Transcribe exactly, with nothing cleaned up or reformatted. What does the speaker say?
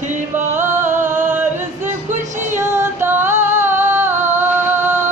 वारस खुशियां दा।